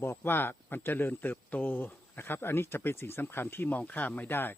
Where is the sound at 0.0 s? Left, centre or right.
Left.